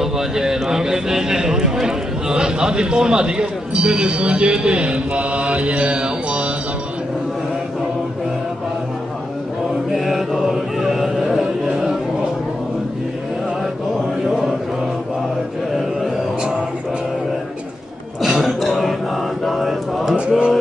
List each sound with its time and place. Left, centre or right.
0.0 s a man's voice: centre
9.8 s chant: centre
14.2 s chant: centre
18.2 s a sound: centre
19.4 s mantra: centre
20.2 s mantra: right